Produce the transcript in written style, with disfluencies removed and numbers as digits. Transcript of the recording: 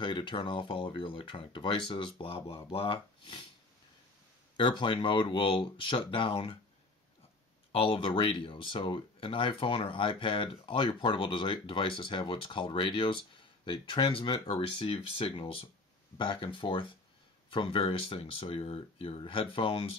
Tell you to turn off all of your electronic devices, blah, blah, blah. Airplane mode will shut down all of the radios. So an iPhone or iPad, all your portable devices have what's called radios. They transmit or receive signals back and forth from various things. So your headphones,